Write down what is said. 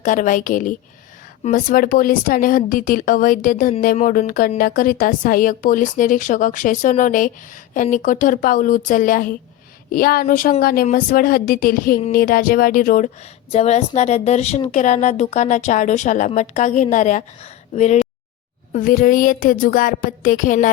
कारवाई केली. म्हसवड पोलीस ठाणे हद्दीतील अवैध धंदे मोडून काढण्याकरिता सहाय्यक पोलीस निरीक्षक अक्षय सोनवणे यांनी कठोर पाऊल उचलले आहे. या अनुषंगाने म्हसवड हद्दीतील हिंगणी राजेवाडी रोड जवळ असणाऱ्या दर्शन किराणा दुकानाच्या आडोशाला मटका घेणाऱ्या विरळी येथे जुगार पत्ते खेळणाऱ्या.